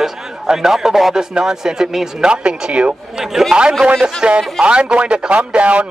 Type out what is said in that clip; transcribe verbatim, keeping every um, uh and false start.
Enough of all this nonsense. It means nothing to you. I'm going to send, I'm going to come down.